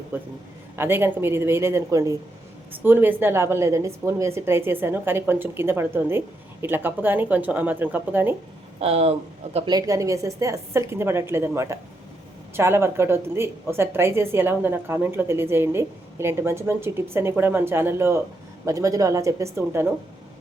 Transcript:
పోతుంది. అదే కనుక మీరు ఇది వేయలేదనుకోండి, స్పూన్ వేసినా లాభం లేదండి. స్పూన్ వేసి ట్రై చేశాను కానీ కొంచెం కింద పడుతుంది. ఇట్లా కప్పు కానీ కొంచెం ఆ మాత్రం కప్పు కానీ ఒక ప్లేట్ కానీ వేసేస్తే అస్సలు కింద పడట్లేదు అనమాట. చాలా వర్కౌట్ అవుతుంది. ఒకసారి ట్రై చేసి ఎలా ఉందో నాకు కామెంట్లో తెలియజేయండి. ఇలాంటి మంచి మంచి టిప్స్ అన్నీ కూడా మన ఛానల్లో మధ్య మధ్యలో అలా చెప్పేస్తూ ఉంటాను.